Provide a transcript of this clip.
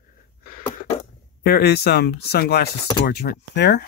Here is some sunglasses storage right there.